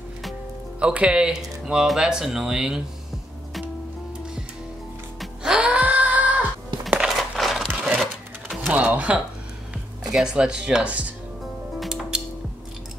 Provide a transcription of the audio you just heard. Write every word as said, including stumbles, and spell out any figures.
Okay, well, that's annoying. Okay, well, I guess let's just...